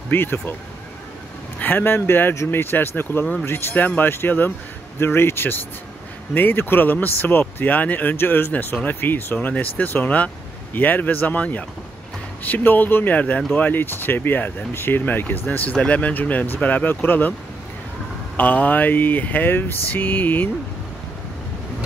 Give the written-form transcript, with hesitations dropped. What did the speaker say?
Beautiful. Hemen birer cümle içerisinde kullanalım. Rich'ten başlayalım. The richest. Neydi kuralımız? Swap. Yani önce özne, sonra fiil, sonra nesne, sonra yer ve zaman yap. Şimdi olduğum yerden, doğayla iç içe bir yerden, bir şehir merkezinden sizlerle hemen cümlelerimizi beraber kuralım. I have seen.